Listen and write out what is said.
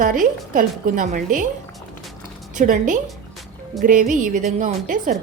ఒకసారి కలుపుకుందామండి. చూడండి, గ్రేవీ ఈ విధంగా ఉంటే.